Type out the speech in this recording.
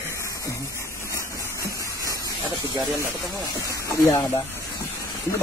Ada kejadian nggak ketemu ya? Iya ada. Ini.